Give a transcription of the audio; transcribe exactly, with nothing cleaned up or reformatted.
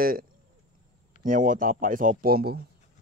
Nyewa tapak sapa pun.